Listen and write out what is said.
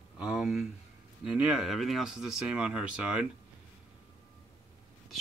And yeah, everything else is the same on her side.